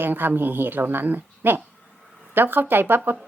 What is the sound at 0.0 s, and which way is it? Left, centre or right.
A woman's voice, right.